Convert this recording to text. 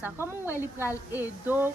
Kòman w wè li pral ede w?